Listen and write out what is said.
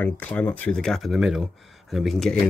And climb up through the gap in the middle, and then we can get in.